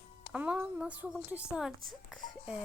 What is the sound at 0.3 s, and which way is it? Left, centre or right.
Speech, centre.